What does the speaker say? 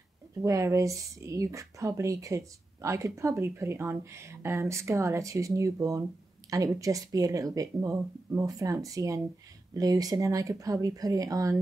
Whereas you could probably I could probably put it on Scarlett, who's newborn, and it would just be a little bit more flouncy and loose. And then I could probably put it on